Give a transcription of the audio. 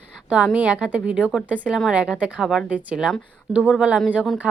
তো আমি এক হাতে ভিডিও করতেছিলাম আর এক হাতে খাবার দিচ্ছিলাম। দুপুরবেলা আমি যখন